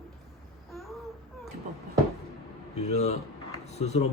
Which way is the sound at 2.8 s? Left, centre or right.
Left.